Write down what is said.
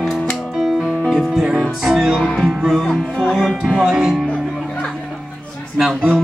If there'd still be room for Dwight. Now will.